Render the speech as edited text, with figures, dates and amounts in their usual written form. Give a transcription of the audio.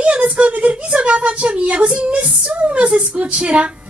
Io nascondo il viso con la faccia mia, così nessuno si scoccerà.